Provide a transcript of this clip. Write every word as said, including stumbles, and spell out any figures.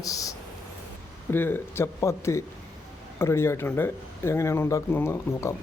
ഒരു ചപ്പാത്തി റെഡിയായിട്ടുണ്ട്. എങ്ങനെയാണ് ഉണ്ടാക്കുന്നതെന്ന് നോക്കാം.